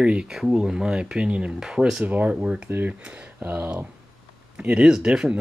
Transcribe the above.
Very cool in my opinion. Impressive artwork there. It is different.